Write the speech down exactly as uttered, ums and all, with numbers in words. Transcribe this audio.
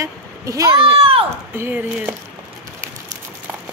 Here, here, here.